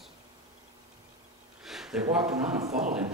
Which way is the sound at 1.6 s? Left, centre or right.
Centre.